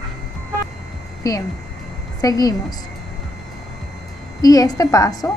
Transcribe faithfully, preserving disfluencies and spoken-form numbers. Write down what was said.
Bien, seguimos. Y este paso